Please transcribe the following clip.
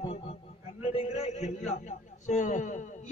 ಕನ್ನಡಿಗರೇ ಎಲ್ಲ. ಸೊ.